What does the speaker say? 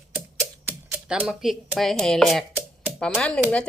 ตำบักพริกไปให้แหลกประมาณหนึ่งนะ